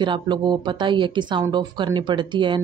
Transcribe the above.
फिर आप लोगों को पता ही है कि साउंड ऑफ करनी पड़ती है।